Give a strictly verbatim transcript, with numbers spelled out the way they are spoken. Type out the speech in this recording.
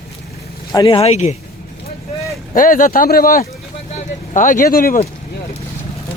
आणि हाय घे. ए जा, थांब रे बाय. हा, घे दोन्ही पण.